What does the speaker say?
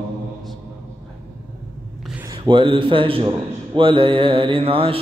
والفجر وليال عشر.